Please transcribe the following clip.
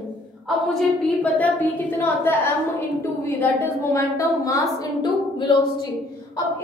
अब मुझे P पता है, P कितना होता है, m into v, that is momentum, mass into velocity. अब।